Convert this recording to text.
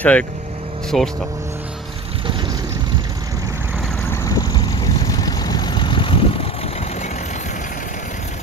एक सोर्स था।